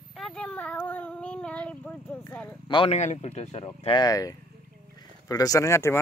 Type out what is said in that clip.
Ada mau ningali bulldozer. Mau ningali bulldozer, oke. Bulldozernya di mana?